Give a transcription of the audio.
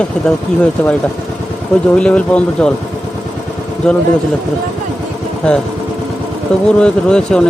দেখো কী হয়েছে বাড়িটা, ওই যে ওই লেভেল পর্যন্ত জল জল উঠে গেছিলো পুরো। হ্যাঁ, তবুও রয়েছে অনেক।